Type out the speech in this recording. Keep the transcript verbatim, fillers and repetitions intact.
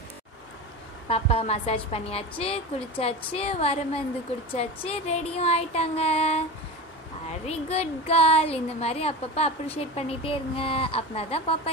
பாப்பா மசாஜ் பண்ணியாச்சு, குளிச்சாச்சு, வர மருந்து குடிச்சாச்சு, ரெடியும் ஆயிட்டாங்க. Very good girl. இந்த மாதிரி அப்பப்போ அப்ரிஷியேட் பண்ணிகிட்டே இருங்க. அப்படின்னா தான் பாப்பா.